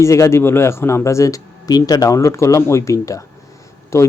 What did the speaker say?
জায়গা দিব হলো এখন আমরা যে পিনটা ডাউনলোড করলাম ওই পিনটা। তো ওই